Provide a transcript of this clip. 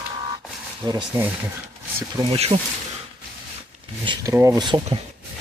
Зараз ноги всі промочу, тому що трава висока.